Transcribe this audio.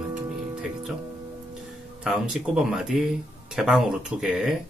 느낌이 되겠죠. 다음 19번 마디 개방으로 2개.